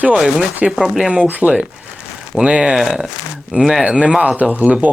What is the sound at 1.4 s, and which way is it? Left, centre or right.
Speech, right.